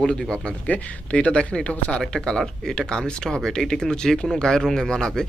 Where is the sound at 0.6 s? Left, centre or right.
Left.